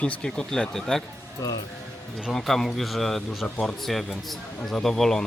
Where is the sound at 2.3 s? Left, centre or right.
Centre.